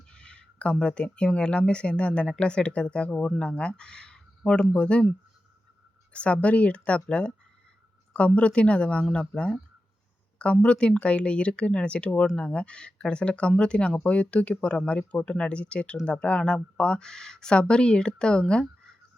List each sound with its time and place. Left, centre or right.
0.1 s speech: centre
6.1 s speech: left